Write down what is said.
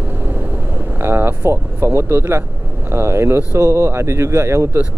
Fork motor tu lah. And also ada juga yang untuk.